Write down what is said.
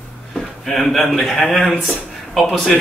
And then the hands, opposite.